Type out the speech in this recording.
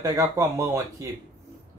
Pegar com a mão aqui.